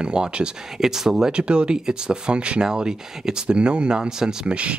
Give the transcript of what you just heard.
Watches. It's the legibility, it's the functionality, it's the no-nonsense machine.